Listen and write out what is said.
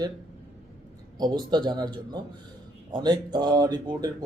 অবস্থা জানার জন্য অনেক রিপোর্টের।